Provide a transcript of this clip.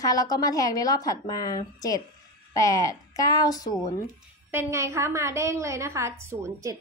แล้วก็มาแทงในรอบถัดมา 7 8 9 0 เป็นไงคะมาเด้งเลยนะคะ 0 7